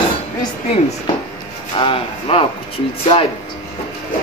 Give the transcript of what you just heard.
These things. Ah, ma kuchu, it's hard.